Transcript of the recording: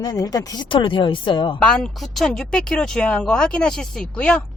일단 디지털로 되어 있어요. 19,600km 주행한 거 확인하실 수 있고요.